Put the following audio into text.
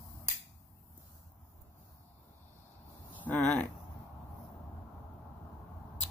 All right.